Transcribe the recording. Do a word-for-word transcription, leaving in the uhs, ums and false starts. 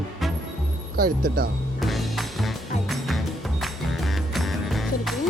കഴുത്തിട്ടാ. ശരിക്കും.